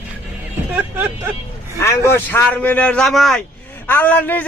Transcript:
আঙ্গো শারমিনের জামাই আল্লাহ নিজে।